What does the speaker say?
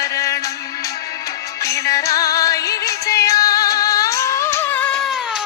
Pinarayi Vijaya.